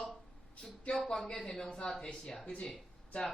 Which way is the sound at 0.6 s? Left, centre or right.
Centre.